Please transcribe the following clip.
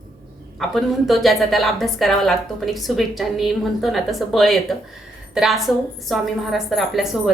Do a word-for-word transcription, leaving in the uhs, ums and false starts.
आपण म्हणतो ज्याचा त्याला अभ्यास करावा लागतो, पण एक शुभेच्छांनी म्हणतो ना तसं बळ येतं. तर असो, स्वामी महाराज तर आपल्यासोबत.